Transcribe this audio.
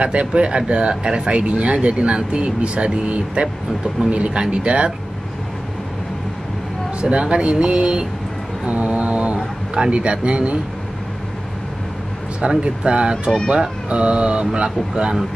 KTP ada RFID-nya, jadi nanti bisa di tap untuk memilih kandidat. Sedangkan ini kandidatnya ini. Sekarang kita coba melakukan.